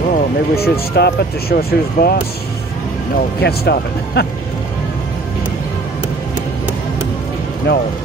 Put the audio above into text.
Oh, maybe we should stop it to show us who's boss. No, can't stop it. No.